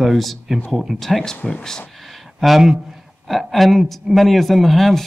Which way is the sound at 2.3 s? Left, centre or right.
Centre.